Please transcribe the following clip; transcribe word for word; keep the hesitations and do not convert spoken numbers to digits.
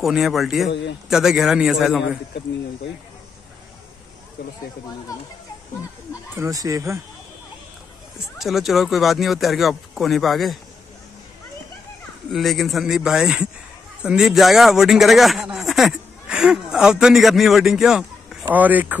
कोने में पलटी है, ज़्यादा गहरा नहीं है शायद वहाँ पे, दिक्कत नहीं है कोई। चलो सेफ है दोनों, दोनों सेफ है। चलो चलो कोई बात नहीं, वो तैर के आप कोने पे आ गए। लेकिन संदीप भाई, संदीप जाएगा वोटिंग करेगा? अब तो नहीं करनी वोटिंग, क्यों? और एक।